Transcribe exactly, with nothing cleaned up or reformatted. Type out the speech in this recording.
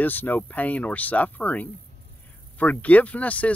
Is no pain or suffering. Forgiveness is